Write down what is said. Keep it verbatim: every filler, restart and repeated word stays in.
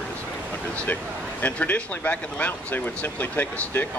Under the stick. And traditionally back in the mountains, they would simply take a stick.